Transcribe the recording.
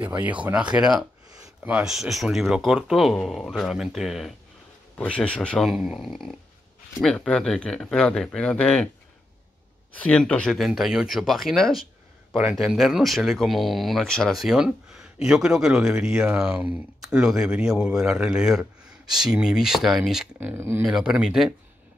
De Vallejo Nágera. Además, es un libro corto, realmente, pues eso son... Mira, espérate, espérate, espérate. 178 páginas, para entendernos, se lee como una exhalación. Y yo creo que lo debería volver a releer si mi vista me lo permite.